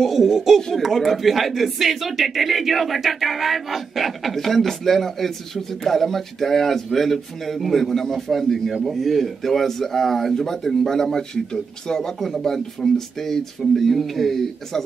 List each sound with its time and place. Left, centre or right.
0.0 s speech: centre
0.6 s speech: centre
0.8 s speech: centre